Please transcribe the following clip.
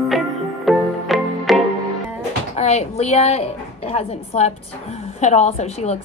All right, Leah hasn't slept at all, so she looks